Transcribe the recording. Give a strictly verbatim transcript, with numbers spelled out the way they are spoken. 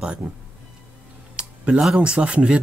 Belagerungswaffen werden